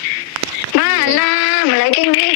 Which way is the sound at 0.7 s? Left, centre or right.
Left.